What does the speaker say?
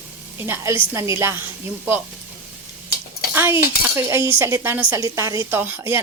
Inaalis na nila. Yun po. Ay, ako ay salita na salita rito. Ayan.